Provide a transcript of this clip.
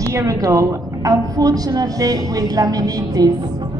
Year ago, unfortunately with laminitis.